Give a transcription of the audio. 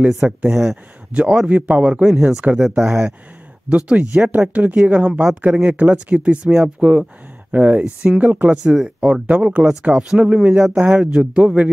ले सकते हैं, जो और भी पावर को इन्हेंस कर देता है। दोस्तों यह ट्रैक्टर की अगर हम बात करेंगे क्लच की, तो इसमें आपको सिंगल क्लच और डबल क्लच का ऑप्शनल भी मिल जाता है, जो दो।